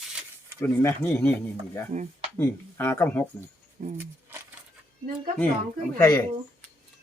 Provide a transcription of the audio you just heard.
ตัวนี้แม่นี่นี่นี่นี่นะ นี่5กับ6นี่ 1กับ นี่ 2คือ เอาใส่ หยังปู